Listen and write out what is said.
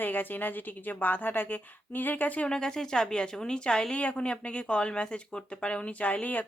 হয়ে গেছে এনার্জেটিক যে বাধাটাকে নিজের কাছে, ওনার কাছেই চাবি আছে। উনি চাইলেই এখনই আপনাকে কল মেসেজ করতে পারে, উনি চাইলেই।